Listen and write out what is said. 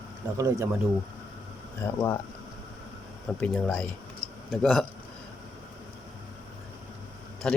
เราก็เลยจะมาดู นะฮะว่า มันเป็นอย่างไร แล้วก็